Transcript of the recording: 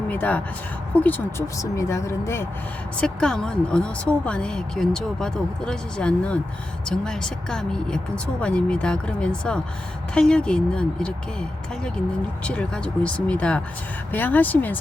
폭이 좀 좁습니다. 그런데 색감은 어느 소반에 견줘봐도 떨어지지 않는 정말 색감이 예쁜 소반입니다. 그러면서 탄력이 있는, 이렇게 탄력 있는 육질을 가지고 있습니다. 배양하시면서.